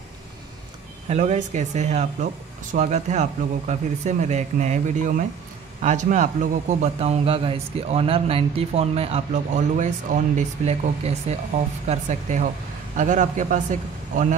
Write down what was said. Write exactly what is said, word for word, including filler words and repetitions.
Hello guys, कैसे हैं आप लोग। स्वागत है आप लोगों का फिर से मेरे एक नए वीडियो में। आज मैं आप लोगों को बताऊंगा गाइस कि honour ninety phone में आप लोग always on display को कैसे ऑफ कर सकते हो। अगर आपके पास एक ऑनर।